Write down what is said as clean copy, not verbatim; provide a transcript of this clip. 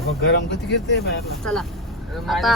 मग गरम किती घेते बाहेरला? चला आता.